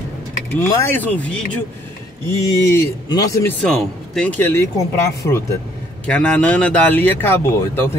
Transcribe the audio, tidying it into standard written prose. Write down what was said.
Mais um vídeo e nossa missão, tem que ir ali comprar fruta, que a nanana dali acabou, então tem